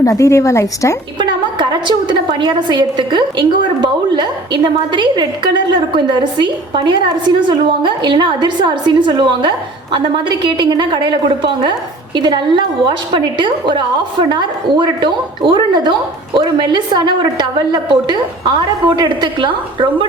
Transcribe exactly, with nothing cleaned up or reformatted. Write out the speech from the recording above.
Nadireva Lifestyle. இப்போ நாம கரைச்சி ஊத்தின பணியாரம் செய்யறதுக்கு இங்க ஒரு பவுல்ல இந்த மாதிரி ரெட் கலர்ல இருக்கும் இந்த அரிசி, பணியார அரிசின்னு சொல்லுவாங்க, இல்லைன்னா அதிர்ச அரிசின்னு சொல்லுவாங்க. அந்த மாதிரி கேட்டிங்கன்னா கடையில கொடுப்பாங்க. இது நல்லா வாஷ் பண்ணிட்டு ஒரு of an hour ஊறட்டும். ஊறினதும் ஒரு மெல்லிசான ஒரு டவல்ல போட்டு ஆற போட்டு எடுத்துக்கலாம். ரொம்ப.